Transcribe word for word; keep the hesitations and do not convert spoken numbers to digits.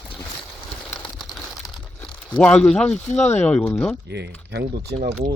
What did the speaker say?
와, 이거 향이 진하네요, 이거는요. 예, 향도 진하고.